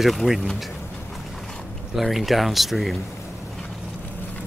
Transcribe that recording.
Of wind blowing downstream.